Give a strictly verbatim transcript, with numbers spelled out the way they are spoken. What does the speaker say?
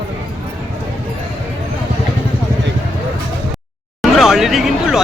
বন্ধুরা, অলরেডি কিন্তু।